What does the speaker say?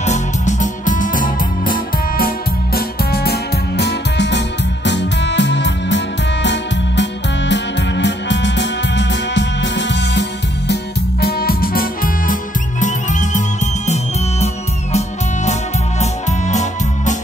(no speech)